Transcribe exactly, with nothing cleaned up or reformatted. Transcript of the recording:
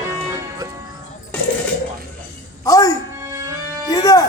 ஐ இத.